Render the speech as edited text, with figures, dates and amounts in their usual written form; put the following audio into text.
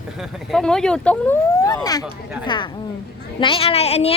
พวกหนูอยู่ตรงนู้นนะค่ะไหนอะไรอันเนี้ย